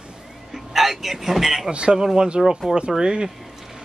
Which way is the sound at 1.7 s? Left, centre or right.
Right.